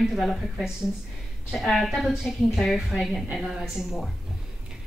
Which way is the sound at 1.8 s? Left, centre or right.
Centre.